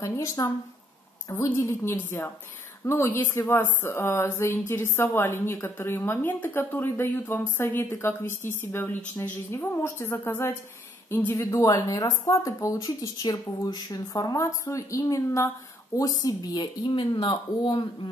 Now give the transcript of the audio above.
Конечно, выделить нельзя. Но если вас заинтересовали некоторые моменты, которые дают вам советы, как вести себя в личной жизни, вы можете заказать индивидуальный расклад и получить исчерпывающую информацию именно о себе, именно о